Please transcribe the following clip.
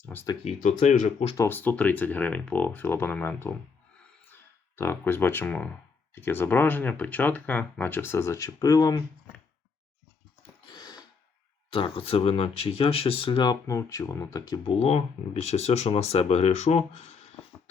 Ось такий. То цей вже коштував 130 гривень по філабонементу. Так, ось бачимо таке зображення, печатка, наче все зачепило. Так, оце видно, чи я щось ляпнув, чи воно так і було. Більше всього, що на себе грішу.